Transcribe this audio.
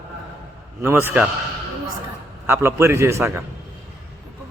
नमस्कार. नमस्कार. आपला परिचय सांगा.